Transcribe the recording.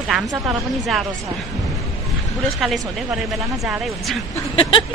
घाम छ तर पनि जाडो छ। बुढेसकाले छुँदै गरेको बेलामा जाडै हुन्छ।